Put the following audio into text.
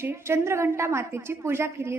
चंद्रघंटा मातेची पूजा केली.